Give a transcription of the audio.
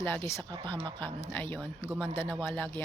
Lagi sa kapahamakan. Ayun, gumanda nawa lagi.